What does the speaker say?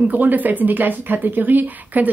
Im Grunde fällt es in die gleiche Kategorie, könnt ihr